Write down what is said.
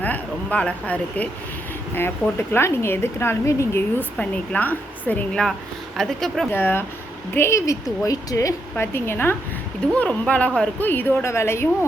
ரொம்ப அழகாக இருக்குது. போட்டுக்கலாம். நீங்கள் எதுக்குனாலுமே நீங்கள் யூஸ் பண்ணிக்கலாம், சரிங்களா? அதுக்கப்புறம் grey with white பார்த்தீங்கன்னா இதுவும் ரொம்ப அழகாக இருக்கும். இதோட விலையும்.